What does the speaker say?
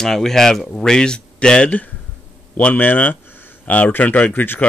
Alright, we have Raise Dead, 1 mana. Return target creature card.